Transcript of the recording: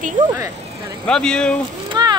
Okay, love you. Mwah.